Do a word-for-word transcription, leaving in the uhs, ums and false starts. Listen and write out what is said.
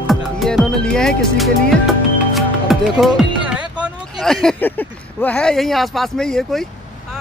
ये इन्होंने लिए हैं किसी के लिए। अब देखो है कौन वो? वो है यहीं आसपास में ही है कोई।